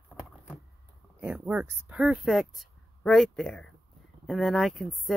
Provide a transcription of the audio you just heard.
It works perfect right there. And then I can sit.